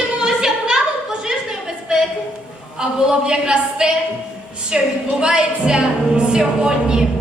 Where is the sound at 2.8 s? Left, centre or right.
Centre.